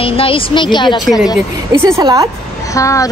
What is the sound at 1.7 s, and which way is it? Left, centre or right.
Speech, centre.